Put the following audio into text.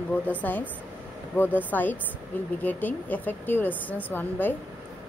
Both the sides will be getting effective resistance 1 by.